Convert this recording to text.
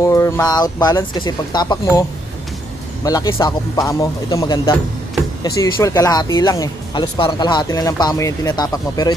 Or ma-outbalance kasi pag tapak mo, malaki sakop ng paa mo. Ito maganda. Kasi usual kalahati lang eh. Halos parang kalahati na lang paa mo yung tinatapak mo. Pero